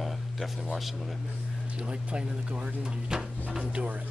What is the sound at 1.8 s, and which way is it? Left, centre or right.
Speech, right.